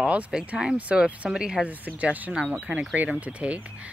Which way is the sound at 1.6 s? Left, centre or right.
Right.